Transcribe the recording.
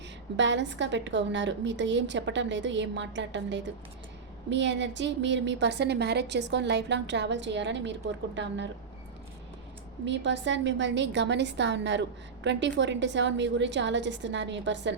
బ్యాలెన్స్గా పెట్టుకో ఉన్నారు. మీతో ఏం చెప్పటం లేదు, ఏం మాట్లాడటం లేదు. మీ ఎనర్జీ, మీరు మీ పర్సన్ని మ్యారేజ్ చేసుకొని life long travel చేయాలని మీరు కోరుకుంటా ఉన్నారు. మీ పర్సన్ మిమ్మల్ని గమనిస్తూ ఉన్నారు. 24x7 మీ గురించి ఆలోచిస్తున్నారు మీ పర్సన్.